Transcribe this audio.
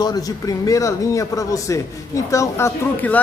De primeira linha para você. Então a Truck.